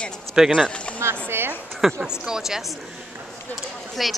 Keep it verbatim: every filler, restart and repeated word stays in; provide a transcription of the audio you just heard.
It's big, isn't it? Massive. It's gorgeous. The